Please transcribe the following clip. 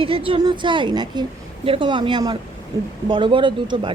নিজের জন্য চাই, নাকি যেরকম আমি আমার বড় বড় দুটো বাড়ি।